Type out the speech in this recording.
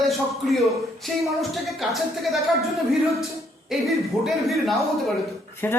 সক্রিয়, সেই মানুষটাকে কাছের থেকে দেখার জন্য ভিড় হচ্ছে। এই ভিড় ভোটের ভিড় নাও হতে পারে তো। সেটা।